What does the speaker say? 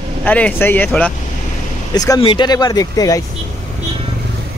अरे सही है थोड़ा। इसका मीटर एक बार देखते हैं गाइस।